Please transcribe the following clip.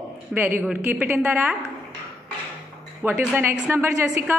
Very good. Keep it in the rack. What is the next number, Jessica?